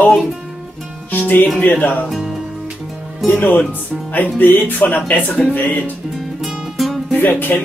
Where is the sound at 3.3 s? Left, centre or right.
Left.